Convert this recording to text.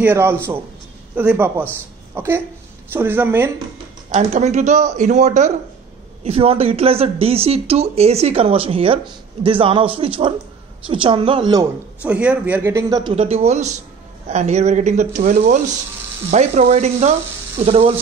Here also the same purpose. Okay, so this is the main. And coming to the inverter, if you want to utilize the DC to AC conversion here, this is the on off switch for switch on the load. So here we are getting the 230 volts and here we are getting the 12 volts. By providing the 230 volts.